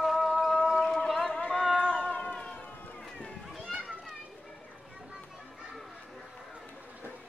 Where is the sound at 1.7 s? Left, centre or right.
Right.